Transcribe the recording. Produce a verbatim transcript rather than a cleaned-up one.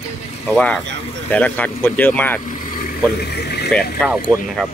เพราะว่าแต่ละคันคนเยอะมาก คนแปดเก้าคนนะครับ